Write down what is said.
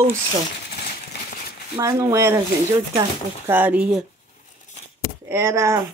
Bolsa. Mas não era, gente. Outra porcaria. Era.